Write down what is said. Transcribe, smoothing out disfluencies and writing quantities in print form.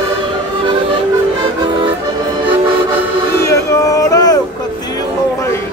E agora eu para ti, Loureiro.